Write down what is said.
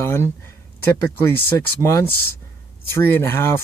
Done. Typically 6 months, 3.5.